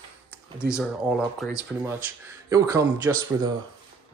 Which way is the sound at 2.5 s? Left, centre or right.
Centre.